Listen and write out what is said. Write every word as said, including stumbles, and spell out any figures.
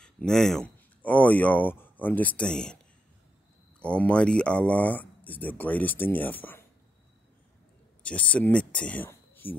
Now, all y'all understand, Almighty Allah is the greatest thing ever. Just submit to him. He